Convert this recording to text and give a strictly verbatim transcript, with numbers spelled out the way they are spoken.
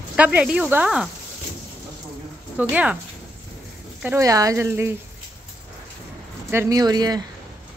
कब रेडी होगा? हो गया? करो यार जल्दी, गर्मी हो रही है।